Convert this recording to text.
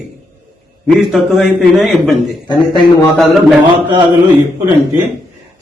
నీరు తక్కువైపోయినా ఇబ్బంది. దానికి తగిన మోతాదులో. మోతాదులో ఎప్పుడంటే.